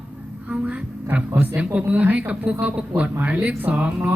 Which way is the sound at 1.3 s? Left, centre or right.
Right.